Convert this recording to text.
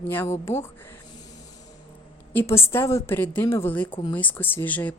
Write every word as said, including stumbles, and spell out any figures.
Обняв обох і поставив перед ними велику миску свіжої.